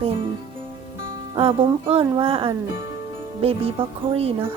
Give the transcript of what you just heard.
เป็น บุ๋มเอิ้นว่าอัน baby broccoli เนาะ